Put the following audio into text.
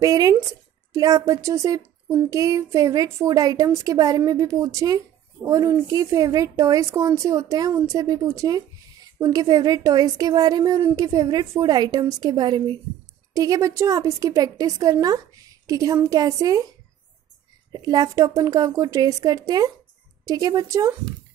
Parents, आप बच्चों से उनके favourite food items के बारे में भी पूछें और उनकी फेवरेट टॉयज़ कौन से होते हैं उनसे भी पूछें, उनके फेवरेट टॉयज़ के बारे में और उनके favourite food items के बारे में। ठीक है बच्चों, आप इसकी प्रैक्टिस करना कि हम कैसे left open curve को ट्रेस करते हैं। ठीक है बच्चों।